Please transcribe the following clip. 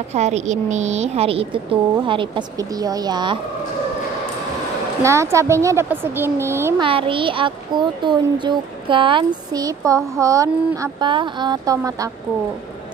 Hari ini, hari itu tuh hari pas video ya. Nah, cabenya dapat segini. Mari aku tunjukkan si pohon tomat aku.